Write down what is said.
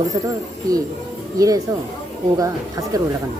여기서도 이 1에서 5가 5개로 올라가는.